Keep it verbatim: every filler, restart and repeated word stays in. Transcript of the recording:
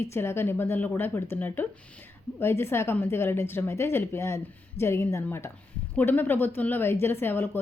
ఇచ్చేలాగా నిబంధనలు కూడా పెడుతున్నట్టు వైద్య శాఖ మంత్రి వెల్లడించడం అయితే జరిపి జరిగిందనమాట. కూటమి ప్రభుత్వంలో వైద్యుల సేవల కోసం.